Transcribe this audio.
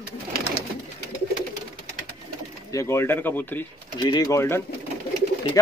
ये गोल्डन कबूतरी, जीरी गोल्डन, ठीक है।